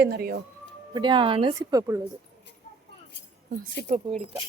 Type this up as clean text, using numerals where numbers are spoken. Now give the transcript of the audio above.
എന്നറിയോ, ഇവിടെയാണ് സിപ്പപ്പ് ഉള്ളത്. സിപ്പപ്പ് മേടിക്കാം.